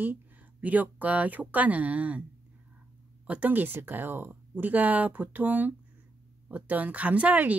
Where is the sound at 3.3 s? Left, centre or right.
Right.